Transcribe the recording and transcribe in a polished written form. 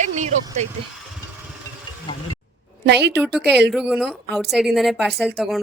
ನೀರು ಹೋಗ್ತೈತೆ. ನೈಟ್ ಊಟಕ್ಕೆ ಎಲ್ರಿಗೂ ಔಟ್ಸೈಡಿಂದನೇ ಪಾರ್ಸೆಲ್ ತೊಗೊಂಡು.